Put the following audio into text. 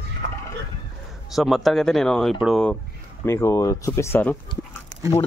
So మొత్తానికైతే నేను ఇప్పుడు మీకు చూపిస్తాను.